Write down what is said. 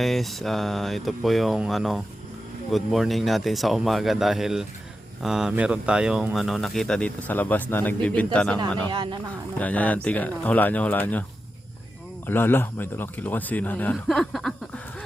Guys, ito po yung ano, good morning natin sa umaga dahil meron tayong ano nakita dito sa labas na nagbibinta ng ano. Yan, yan, yan, tiga, hulaan nyo, hulaan nyo. Ala, ala, may dalang kilo kasi na ano.